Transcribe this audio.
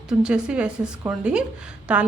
తుంచేసి వేసేసుకోండి.